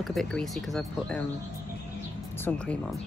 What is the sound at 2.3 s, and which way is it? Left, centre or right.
Speech, centre.